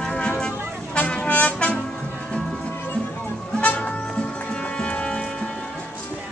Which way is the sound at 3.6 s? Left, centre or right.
Left.